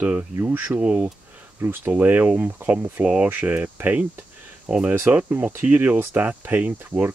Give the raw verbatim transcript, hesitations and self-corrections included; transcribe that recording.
The usual Rust-Oleum camouflage uh, paint. On uh, certain materials that paint works.